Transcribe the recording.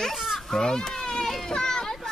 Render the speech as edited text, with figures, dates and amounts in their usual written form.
Pronto.